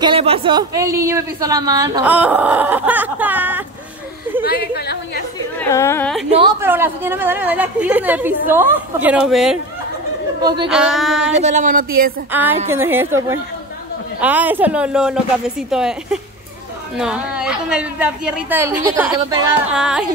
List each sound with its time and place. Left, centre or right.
0.0 s speech: centre
4.5 s a sound: left
5.6 s a woman's voice: centre
6.3 s speech: centre
10.4 s speech: centre
10.7 s a woman's voice: centre
11.3 s speech: right
12.3 s a woman's voice: centre